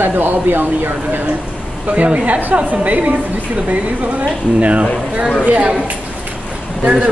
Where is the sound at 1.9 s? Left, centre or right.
Right.